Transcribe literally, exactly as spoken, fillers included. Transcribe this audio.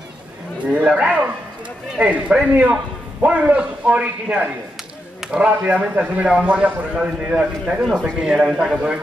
Labrado el premio Pueblos Originarios. Rápidamente asume la vanguardia por el lado interior de la pista. Uno pequeña la ventaja sobre el